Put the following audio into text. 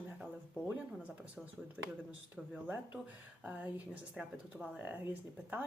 Вони грали в боулінг, вона запросила свою двоюрідну сестру Віолетту. Їхня сестра підготувала різні питання.